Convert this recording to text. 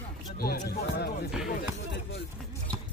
Dead ball, dead ball, dead ball.